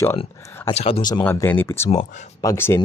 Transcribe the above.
At saka dun sa mga benefits mo. Pag